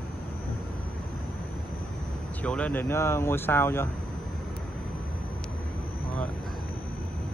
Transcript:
Chiếu lên đến ngôi sao chưa? Đấy.